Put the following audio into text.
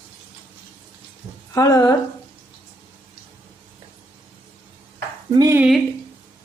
हळद, मीठ.